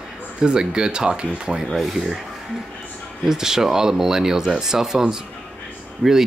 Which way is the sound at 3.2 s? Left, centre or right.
Centre.